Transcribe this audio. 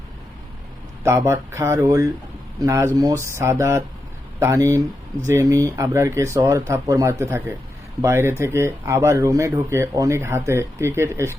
তাবাখ্খারুল, Najmus Saadat, Tanim, Jamie আবরারকে চড় থাপ্পড় মারতে থাকে। বাইরে থেকে আবার রুমে ঢুকে অনিক হাতে ক্রিকেট।